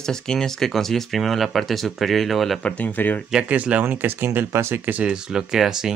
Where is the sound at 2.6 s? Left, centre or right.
Left.